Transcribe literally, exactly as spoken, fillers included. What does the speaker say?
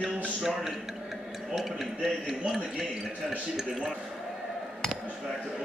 Hill started opening day. They won the game at Tennessee, but they won. Back to